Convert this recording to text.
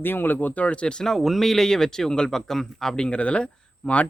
உங்களுக்கு ஒத்துழைச்சிருச்சுன்னா உண்மையிலேயே வெற்றி உங்கள் பக்கம் அப்படிங்கிறதுல மாற்று.